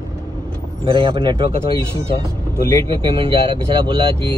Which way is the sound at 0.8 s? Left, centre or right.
Centre.